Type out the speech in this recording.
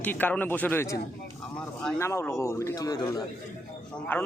কি কারণে বসে রয়েছেন? আমার ভাই নামাও লোক, এটা কীভাবে ধরলাম? আরো।